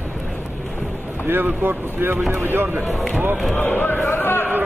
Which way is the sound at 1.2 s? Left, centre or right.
Right.